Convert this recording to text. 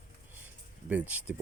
Vegetable.